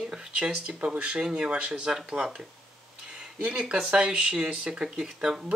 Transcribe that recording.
В части повышения вашей зарплаты. Или касающиеся каких-то.